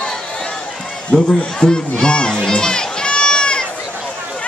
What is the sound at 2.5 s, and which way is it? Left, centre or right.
Run, centre.